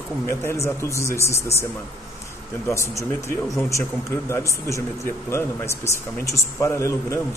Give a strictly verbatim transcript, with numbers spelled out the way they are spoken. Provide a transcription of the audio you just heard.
Como meta realizar todos os exercícios da semana. Dentro do assunto de geometria, o João tinha como prioridade o estudo da geometria plana, mais especificamente os paralelogramos.